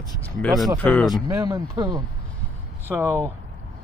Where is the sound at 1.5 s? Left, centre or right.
Centre.